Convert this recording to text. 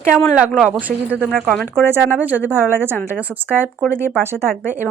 কেমন লাগলো অবশ্যই কিন্তু তোমরা কমেন্ট করে জানাবে। যদি ভালো লাগে চ্যানেলটাকে সাবস্ক্রাইব করে দিয়ে পাশে থাকবে এবং।